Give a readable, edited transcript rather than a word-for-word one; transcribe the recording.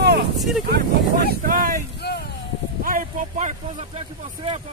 Aí, vou postar, hein? Aí, papai, pousa perto de você, papai.